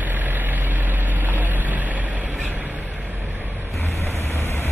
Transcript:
(no speech)